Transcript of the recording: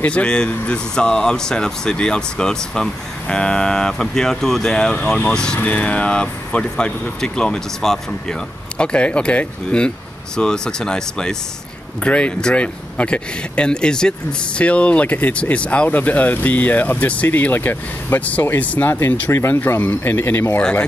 Is it? This is outside of city, outskirts. From here to there, almost 45 to 50 kilometers far from here. Okay. So such a nice place. Great, great. Okay, and is it still like it's out of the city, like, but so it's not in Trivandrum anymore? Like?